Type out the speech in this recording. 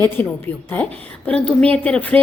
મેથીનો ઉપયોગ થાય, પરંતુ મેં અત્યારે ફ્રેશ.